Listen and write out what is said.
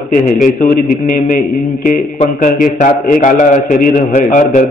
हैं। कैसोरी दिखने में इनके पंख के साथ एक काला शरीर है और।